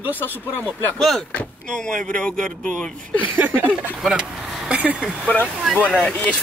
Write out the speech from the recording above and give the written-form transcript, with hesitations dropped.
S-a supărat, mă, pleacă. Bă! Nu mai vreau cartofi. Bună. Bună. Bună, ești.